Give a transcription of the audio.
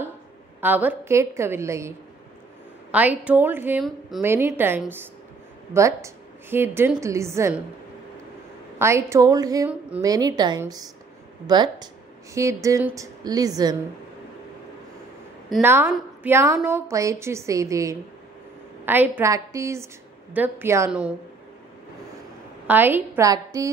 அவர் கேட்கவில்லை. I told him many times, but he didn't listen. I told him many times, but he didn't listen. நான் piano பயிற்சி செய்தேன். I practiced the piano. I practiced.